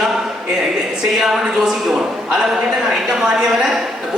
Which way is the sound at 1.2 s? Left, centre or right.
Centre.